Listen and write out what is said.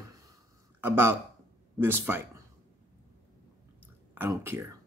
About this fight. I don't care.